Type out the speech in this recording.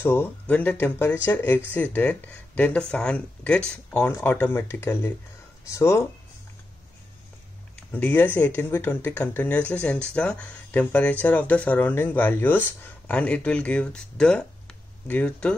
So when the temperature exceeded, then the fan gets on automatically. So DS18B20 continuously sends the temperature of the surrounding values and it will give to